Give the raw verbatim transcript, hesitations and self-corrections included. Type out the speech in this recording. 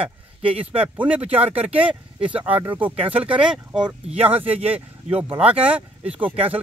कि इस पर पुनः विचार करके इस आर्डर को कैंसिल करें और यहाँ से ये जो ब्लॉक है इसको कैंसिल।